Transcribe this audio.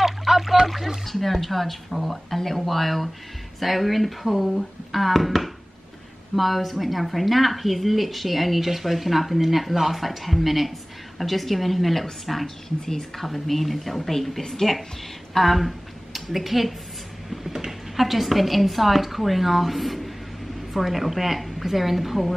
She's been on charge for a little while. So we were in the pool. Miles went down for a nap. He's literally only just woken up in the last like 10 minutes. I've just given him a little snack. You can see he's covered me in his little baby biscuit. The kids have just been inside cooling off for a little bit because they were in the pool.